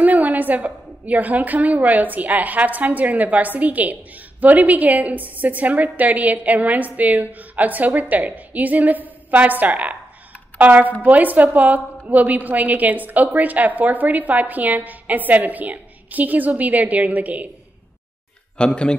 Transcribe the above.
The winners of your homecoming royalty at halftime during the varsity game. Voting begins September 30th and runs through October 3rd using the 5-Star app. Our boys football will be playing against Oak Ridge at 4:45 p.m. and 7 p.m. Kiki's will be there during the game. Homecoming.